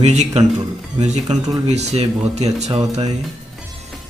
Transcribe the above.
Music control भी इससे बहुत ही अच्छा होता है।